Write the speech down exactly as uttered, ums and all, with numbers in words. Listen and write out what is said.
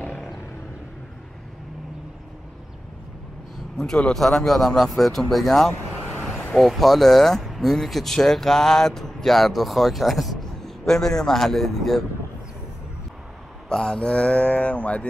اون جلوترم یادم رفت بهتون بگم اوپاله، می‌بینید که چقدر گرد و خاک هست. بریم بریم محله دیگه. بله اومدیم.